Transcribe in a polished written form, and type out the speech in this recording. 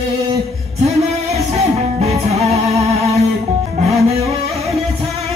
ተመስገን ጌታዬ ባለውለታ።